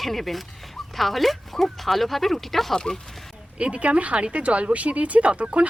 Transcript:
নেবেন, তাহলে খুব ভালোভাবে রুটিটা হবে। এদিকে আমি হাঁড়িতে জল বসিয়ে দিয়েছি, ততক্ষণ।